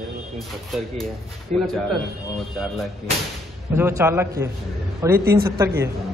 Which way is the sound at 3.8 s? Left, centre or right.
Centre.